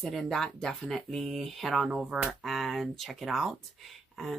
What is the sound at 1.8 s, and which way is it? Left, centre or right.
Speech, centre.